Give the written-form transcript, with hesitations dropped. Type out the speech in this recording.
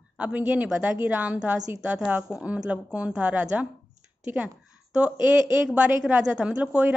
अब ये नहीं पता कि राम था, सीता था, मतलब कौन था राजा, ठीक है। तो एक बार एक राजा था, मतलब कोई।